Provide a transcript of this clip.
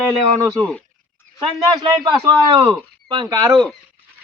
લઈ લેવાનો છું. સંન્યાસ લઈને પાછો આવ્યો. પણ કારું.